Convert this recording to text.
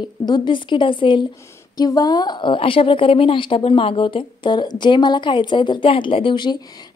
दूध बिस्किट असेल किंवा अशा प्रकारे मी नाश्ता पण मागवते. तर जे मला खायचं आहे तर ते आदल्या दिवशी.